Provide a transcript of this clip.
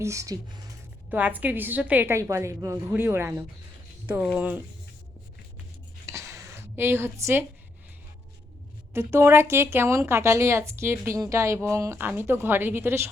বৃষ্টি। তো আজকের বিশেষত্ব এটাই বলে ঘুড়ি ওড়ানো। তো এই হচ্ছে। তো তোমরা কে কেমন কাটালে আজকের দিনটা? এবং আমি তো ঘরের ভিতরে।